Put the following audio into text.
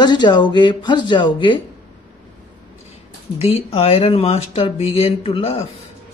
उलझ जाओगे, फंस जाओगे। The iron master began to laugh.